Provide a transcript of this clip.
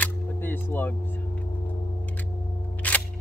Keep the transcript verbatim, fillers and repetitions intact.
With these slugs.